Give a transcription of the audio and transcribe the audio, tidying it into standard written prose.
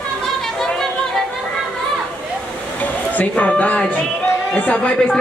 Sem maldade, essa vibe é.